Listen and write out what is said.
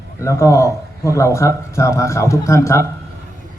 แล้วก็พวกเราครับชาวผาขาวทุกท่านครับ